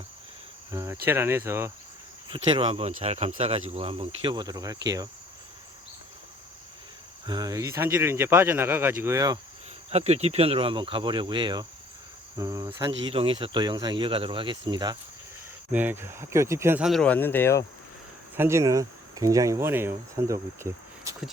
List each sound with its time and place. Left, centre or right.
0.7 s insect: centre
1.0 s speech: centre
2.3 s cricket: right
3.7 s speech: right
7.3 s speech: centre
9.9 s cricket: right
12.4 s speech: centre
13.1 s cricket: right
14.7 s speech: centre
18.3 s speech: centre